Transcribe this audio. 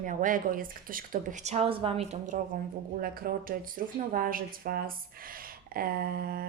Jest ktoś, kto by chciał z Wami tą drogą w ogóle kroczyć, zrównoważyć Was.